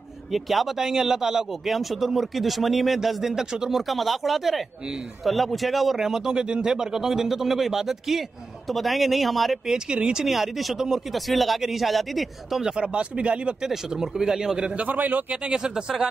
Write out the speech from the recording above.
ये क्या बताएंगे अल्लाह ताला को कि हम शुतुरमुर्ग की दुश्मनी में 10 दिन तक शुतुरमुर्ग का मजाक उड़ाते रहे? तो अल्लाह पूछेगा वो रहमतों के दिन थे, बरकतों के दिन थे, तुमने कोई इबादत की? तो बताएंगे नहीं, हमारे पेज की रीच नहीं आ रही थी, शुतुरमुर्ग की तस्वीर लगा के रीच आ जाती थी, तो हम जफर अब्बास को भी गाली बकते थे, शुतुरमुर्ग को भी गालियां बक रहे थे। जफर भाई, लोग कहते हैं कि सिर्फ दस्तरखान।